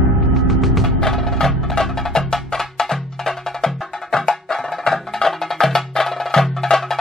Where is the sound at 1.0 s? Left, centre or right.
Centre.